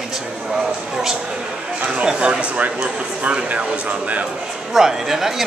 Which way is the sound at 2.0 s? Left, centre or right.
Right.